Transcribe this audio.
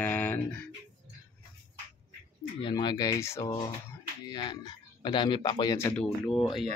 Ayan mga guys, so ayan. Madami pa ako yan sa dulo. Ayan.